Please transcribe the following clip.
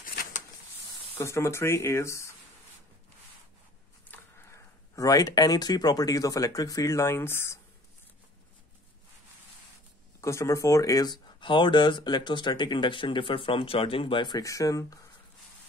Question number 3 is, write any three properties of electric field lines. Question number 4 is, how does electrostatic induction differ from charging by friction?